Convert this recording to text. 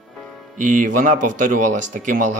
І вона повторювалась таким алгоритмом.